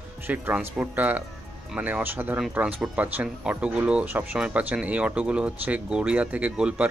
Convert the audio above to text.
সেই ট্রান্সপোর্টটা মানে অসাধারণ ট্রান্সপোর্ট পাচ্ছেন। অটোগুলো সবসময় পাচ্ছেন। এই অটোগুলো হচ্ছে গড়িয়া থেকে গোলপার্ক।